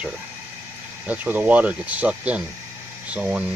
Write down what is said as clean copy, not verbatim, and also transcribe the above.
That's where the water gets sucked in. So when